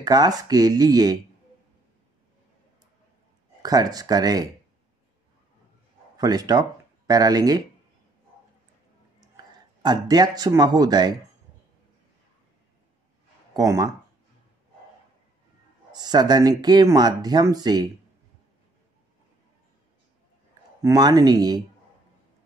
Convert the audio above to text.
विकास के लिए खर्च करें। Full stop. Para लेंगे। अध्यक्ष महोदय कॉमा सदन के माध्यम से माननीय।